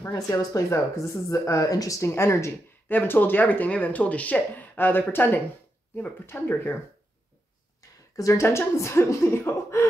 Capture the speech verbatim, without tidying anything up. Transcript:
We're gonna see how this plays out because this is uh, interesting energy. They haven't told you everything. They haven't told you shit. Uh, they're pretending. We have a pretender here. Because their intentions, Leo,